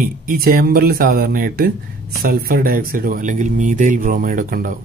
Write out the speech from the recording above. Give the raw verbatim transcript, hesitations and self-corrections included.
ഈ ചേമ്പറിൽ സാധാരണയായിട്ട് സൾഫർ ഡയോക്സൈഡോ അല്ലെങ്കിൽ മീഥൈൽ ബ്രോമൈഡോ ഒക്കെ ഉണ്ടാവും.